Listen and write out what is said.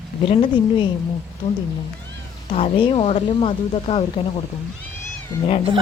ഇവരെന്നെ തിന്നുവേ, മൊത്തം തിന്നും. തലയും ഓടലും അതും ഇതൊക്കെ അവർക്ക് തന്നെ കൊടുക്കും. പിന്നെ രണ്ട്.